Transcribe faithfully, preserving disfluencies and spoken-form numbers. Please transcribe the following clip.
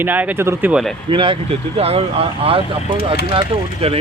വിനായക ചതുർത്ഥി പോലെ. വിനായക ചതുർത്ഥി. അപ്പോൾ അതിനകത്ത് ഒരു.